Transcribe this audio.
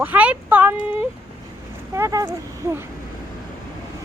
할 뻔.